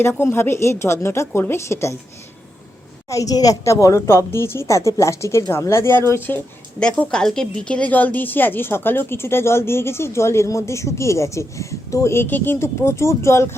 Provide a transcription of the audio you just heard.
এরকমভাবে এর যত্নটা করবে সেটাই। সাইজের একটা বড় টব দিয়েছি, তাতে প্লাস্টিকের গামলা দেওয়া রয়েছে। দেখো কালকে বিকেলে জল দিয়েছি, আজকে সকালেও কিছুটা জল দিয়ে গেছি, জল এর মধ্যে শুকিয়ে গেছে। তো একে কিন্তু প্রচুর জল।